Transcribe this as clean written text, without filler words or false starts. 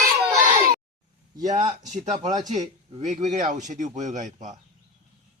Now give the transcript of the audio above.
या सीताफळाचे वेगवेगळे औषधी उपयोग आहेत पहा.